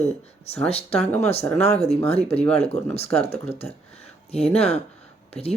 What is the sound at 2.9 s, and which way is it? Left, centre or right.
Speech, left.